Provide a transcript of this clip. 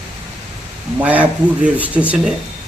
Mayapur rail স্টেশনে।